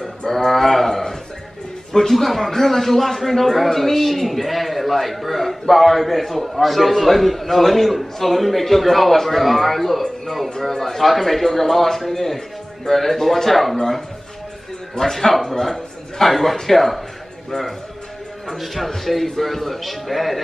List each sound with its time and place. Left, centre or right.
0.3 s a sound: centre
1.9 s a man's voice: centre
10.0 s a man's voice: centre
18.6 s a man's voice: centre